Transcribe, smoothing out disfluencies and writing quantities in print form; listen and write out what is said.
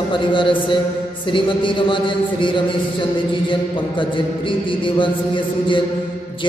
परिवार से श्रीमती रमा जैन, श्री रमेश चंद्र जी जैन, पंकज जैन, प्रीति देवांशु यशु जैन।